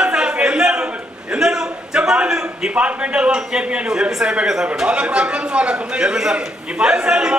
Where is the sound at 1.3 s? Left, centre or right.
Centre.